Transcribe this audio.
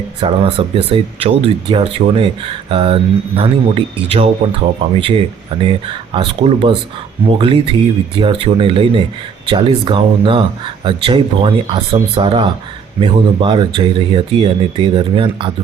શાળાના સભ્ય સહિત 14 વિદ્યાર્થીઓને નાની મોટી ઈજાઓ પણ થવા પામી છે. અને આ સ્કૂલ બસ મોગલીથી વિદ્યાર્થીઓને લઈને 40 ગામના જય ભવાની આશ્રમ શાળા મેહુનબાર જઈ રહી હતી અને તે દરમિયાન આ